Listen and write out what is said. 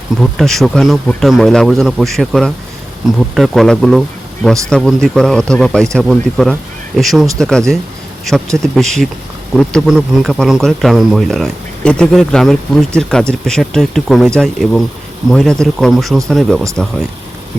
ভুট্টা শুকানো, ভুট্টার ময়লা আবর্জনা পরিষ্কার করা, ভুট্টার কলাগুলো বস্তাবন্দি করা অথবা পাইসাবন্দি করা, এ সমস্ত কাজে সবচেয়ে বেশি গুরুত্বপূর্ণ ভূমিকা পালন করে গ্রামের মহিলারা। এতে করে গ্রামের পুরুষদের কাজের প্রেশারটা একটু কমে যায় এবং মহিলাদের কর্মসংস্থানের ব্যবস্থা হয়।